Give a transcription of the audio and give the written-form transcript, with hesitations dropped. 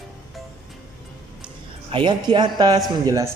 Ayat di atas menjelaskan